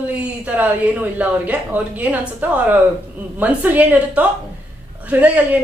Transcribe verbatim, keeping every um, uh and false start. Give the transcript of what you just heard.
ಈ ತರ ಏನೂ ಇಲ್ಲ ಅವ್ರಿಗೆ. ಅವ್ರಿಗೆ ಏನ್ ಅನ್ಸುತ್ತೋ, ಅವ್ರ ಮನ್ಸಲ್ಲಿ ಏನಿರುತ್ತೋ, ಹೃದಯದಲ್ಲಿ.